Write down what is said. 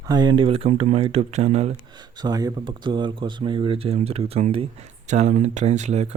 Hi అండి, welcome to my YouTube channel. So Ayyappa భక్తుల వారి కోసమే ఈ వీడియో చేయడం జరుగుతుంది. చాలామంది ట్రైన్స్ లేక.